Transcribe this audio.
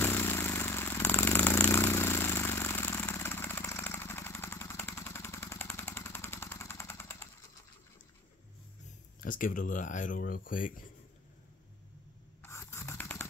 Let's give it a little idle real quick.